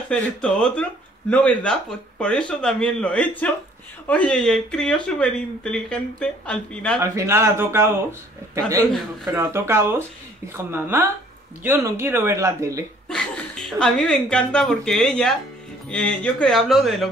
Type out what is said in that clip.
Hacer esto otro, ¿no, verdad? Pues por eso también lo he hecho. Oye, y el crío súper inteligente, al final. Al final ató cabos, es pequeño, pero ató cabos, y dijo: "Mamá, yo no quiero ver la tele". A mí me encanta porque ella, yo que hablo de lo